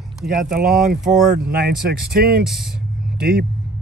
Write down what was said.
You got the Longford 9/16 deep.